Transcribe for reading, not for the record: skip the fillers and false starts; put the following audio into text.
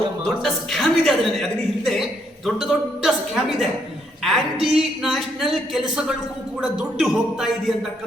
ದೊಡ್ಡ ಸ್ಕ್ಯಾಮ್ ಇದೆ ಅದರಲ್ಲಿ. ಅದರ ಹಿಂದೆ ದೊಡ್ಡ ದೊಡ್ಡ ಸ್ಕ್ಯಾಮ್ ಇದೆ. ಆಂಟಿ ನ್ಯಾಷನಲ್ ಕೆಲಸಗಳಿಗೂ ಕೂಡ ದುಡ್ಡು ಹೋಗ್ತಾ ಇದೆ.